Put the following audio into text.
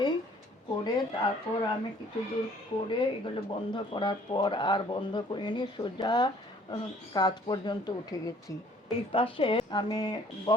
করে তারপর আমি কিছু দূর করে এগুলো বন্ধ করার পর আর বন্ধ করিনি, সোজা কাজ পর্যন্ত উঠে গেছি। এই পাশে আমি।